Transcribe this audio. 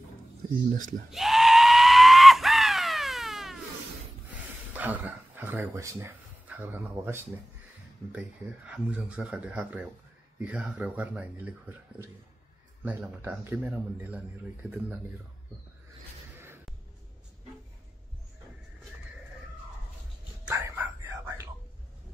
नास्ला हाग्रा एवगासिनो, हाग्रा माबागासिनो। ओमफ्राय बेखौ मोजां जाखादो हाग्रायाव, बेखौ हाग्रायाव गारनायनि लोगोफोर। ओरै नायलांबाय था, आं केमेरा मोननै लानि र', बेखौ दोननानै र'। टाइमा गैया।